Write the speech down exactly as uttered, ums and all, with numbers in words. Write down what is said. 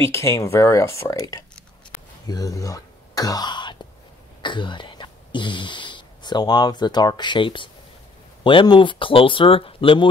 Became very afraid. You look God, good and E. So one of the dark shapes. When it moved closer, Limu.